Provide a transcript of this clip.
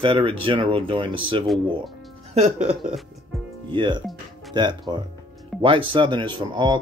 Confederate general during the Civil War. Yeah, that part. White Southerners from all